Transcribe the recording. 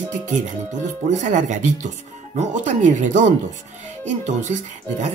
Te quedan, entonces los pones alargaditos, ¿no? O también redondos. Entonces le das